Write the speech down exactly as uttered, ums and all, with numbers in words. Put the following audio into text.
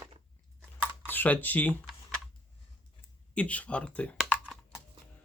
trzeci i czwarty.